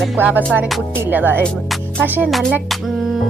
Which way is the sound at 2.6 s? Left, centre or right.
Centre.